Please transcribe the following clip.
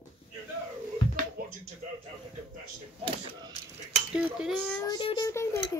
You know, not wanting to vote out a confessed imposter makes you Do, do, do, do, do, do, do.